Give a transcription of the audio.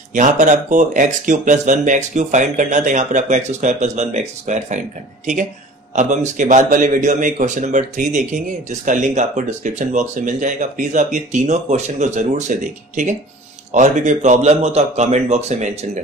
यहाँ पर आपको x cube plus 1 by x cube find करना था, यहाँ पर आपको x square plus 1 by x square find करना है, ठीक है। अब हम इसके बाद वाले वीडियो में क्वेश्चन नंबर 3 देखेंगे, जिसका लिंक आपको डिस्क्रिप्शन बॉक्स में मिल जाएगा। प्लीज आप ये तीनों क्वेश्चन को जरूर से देखें, ठीक है। और भी कोई प्रॉब्लम हो तो आप कमेंट बॉक्स में मेंशन कर।